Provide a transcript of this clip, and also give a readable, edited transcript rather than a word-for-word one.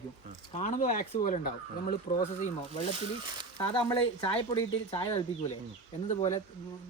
കാണുമ്പോൾ വാക്സ് പോലെ ഉണ്ടാവും. നമ്മൾ പ്രോസസ്സ് ചെയ്യുമ്പോൾ വെള്ളത്തിൽ സാധാ നമ്മൾ ചായപ്പൊടി ഇട്ട് ചായ തിളപ്പിക്കൂലേ എന്നതുപോലെ.